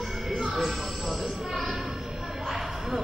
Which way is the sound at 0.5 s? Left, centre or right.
Centre.